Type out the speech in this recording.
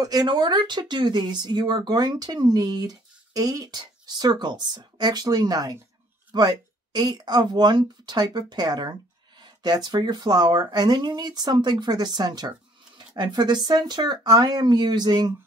In order to do these, you are going to need 8 circles, actually 9, but 8 of one type of pattern. That's for your flower. And then you need something for the center. And for the center, I am using